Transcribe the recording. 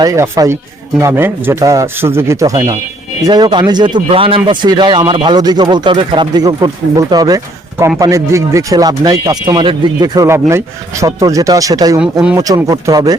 FI নামে, যেটা সুজুকিতে হয় না। যাই হোক, আমি যেহেতু ব্র্যান্ড অ্যাম্বাসিডার, আমার ভালো দিকেও বলতে হবে, খারাপ দিকেও বলতে হবে। কোম্পানির দিক দেখে লাভ নাই, কাস্টমারের দিক দেখেও লাভ নাই, সত্য যেটা সেটাই উন্মোচন করতে হবে।